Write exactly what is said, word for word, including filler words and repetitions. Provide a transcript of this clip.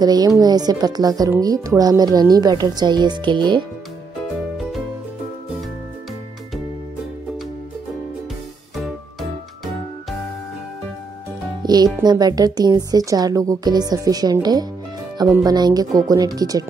रही है, मैं इसे पतला करूँगी। थोड़ा हमें रनी बैटर चाहिए इसके लिए। ये इतना बैटर तीन से चार लोगों के लिए सफिशिएंट है। अब हम बनाएंगे कोकोनट की चटनी।